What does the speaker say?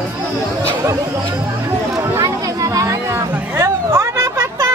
Onopada.